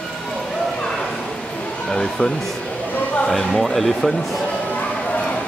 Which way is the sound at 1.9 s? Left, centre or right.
Centre.